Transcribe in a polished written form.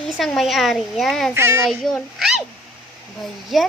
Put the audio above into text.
Isang may-ari yan sa ngayon. Ay! Ba yan?